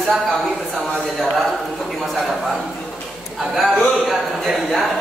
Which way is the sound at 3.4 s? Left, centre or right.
Centre.